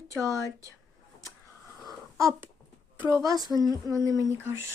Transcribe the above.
Тять. А про вас вони мені кажуть,